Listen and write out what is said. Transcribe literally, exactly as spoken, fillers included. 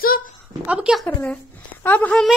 तो अब क्या कर रहे हैं, अब हमें।